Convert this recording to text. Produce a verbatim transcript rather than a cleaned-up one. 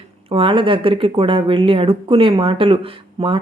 వాళ్ళ దగ్గరికి కూడా వెళ్ళి అడుక్కునే మాటలు.